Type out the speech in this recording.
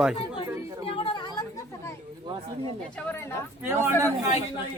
आहे.